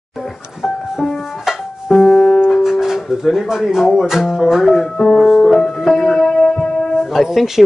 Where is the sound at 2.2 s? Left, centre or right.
Centre.